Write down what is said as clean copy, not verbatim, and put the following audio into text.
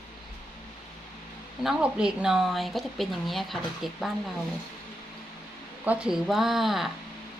น้องหลบหลีกหน่อยก็จะเป็นอย่างนี้ค่ะ เด็กๆบ้านเรา ก็ถือว่า